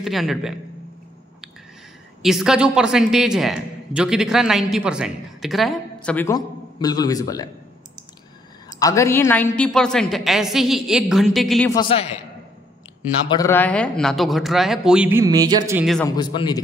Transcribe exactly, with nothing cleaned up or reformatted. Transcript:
Three hundred पे। इसका जो परसेंटेज है जो कि दिख रहा है नाइन्टी परसेंट, दिख रहा है सभी को, बिल्कुल विजिबल है। अगर ये नाइन्टी परसेंट ऐसे ही एक घंटे के लिए फंसा है, ना बढ़ रहा है ना तो घट रहा है, कोई भी मेजर चेंजेस हमको इस पर नहीं दिख।